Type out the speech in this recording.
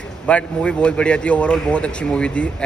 But movie बहुत बढ़िया थी, ओवरऑल बहुत अच्छी मूवी थी।